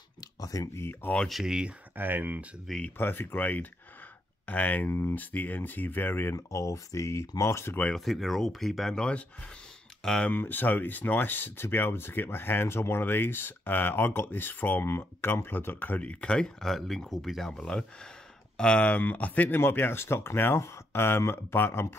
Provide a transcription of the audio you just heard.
I think the RG and the Perfect Grade and the NT variant of the Master Grade, I think they're all P-Bandais. So it's nice to be able to get my hands on one of these. I got this from gunpla.co.uk. Link will be down below. I think they might be out of stock now, but I'm